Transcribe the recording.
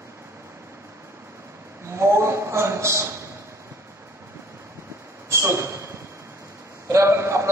Mall અંશ શોધો. બરાબર. આપણે.